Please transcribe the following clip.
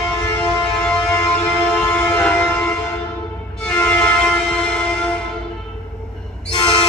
(no speech)